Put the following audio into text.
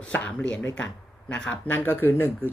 3 เหรียญด้วยกันนะครับ นั่นก็คือ 1 คือ